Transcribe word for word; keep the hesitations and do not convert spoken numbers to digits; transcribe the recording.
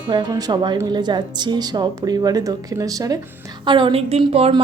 এখন সবাই মিলে যাচ্ছি সব পরিবারে দক্ষিণেশ্বরে। আর অনেক দিন পর।